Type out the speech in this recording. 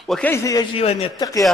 وكيف يجب أن يتقي.